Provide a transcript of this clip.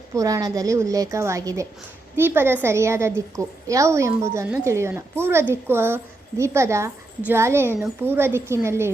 ಪುರಾಣದಲ್ಲಿ ಉಲ್ಲೇಖವಾಗಿದೆ. ದೀಪದ ಸರಿಯಾದ ದಿಕ್ಕು ಯಾವುವು ಎಂಬುದನ್ನು ತಿಳಿಯೋಣ. ಪೂರ್ವ ದಿಕ್ಕು: ದೀಪದ ಜ್ವಾಲೆಯನ್ನು ಪೂರ್ವ ದಿಕ್ಕಿನಲ್ಲಿ.